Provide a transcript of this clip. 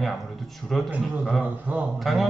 아무래도 줄어드니까 줄어들어서 당연히.